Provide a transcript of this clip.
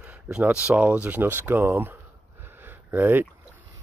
There's not solids, there's no scum, right?